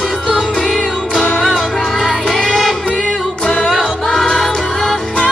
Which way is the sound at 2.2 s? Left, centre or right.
Centre.